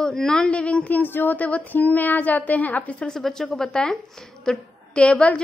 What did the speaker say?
Non living things जो होते हैं वो थिंग में आ जाते हैं। आप इस तरह से बच्चों को बताएं। तो टेबल।